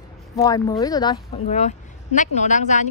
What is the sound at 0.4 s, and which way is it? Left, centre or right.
A woman's voice, centre.